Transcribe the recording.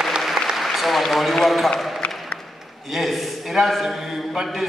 So wano oli waka. Yes, era nze mbadde.